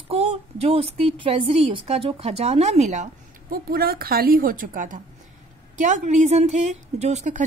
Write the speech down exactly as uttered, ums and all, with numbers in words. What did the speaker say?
को जो उसकी ट्रेजरी, उसका जो खजाना मिला, वो पूरा खाली हो चुका था। क्या रीजन थे जो उसका?